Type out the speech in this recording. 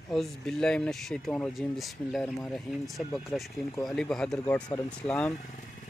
औज़ुबिल्लाहिमिनश्शैतानिर्रजीम, बिस्मिल्लाहिर्रहमानिर्रहीम। सब बकरा शौकीन को अली बहादुर गॉड फार्म सलाम।